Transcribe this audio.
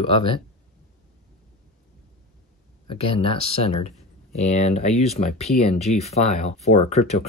Of it. Again, not centered. And I used my PNG file for a cryptocurrency.